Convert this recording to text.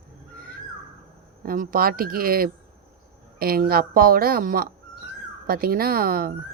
பாட்டிக்கு எங்கள் அப்பாவோட அம்மா பார்த்திங்கன்னா.